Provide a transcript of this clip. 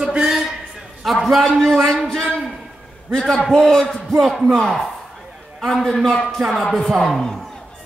To be a brand new engine with a bolt broken off and the nut cannot be found.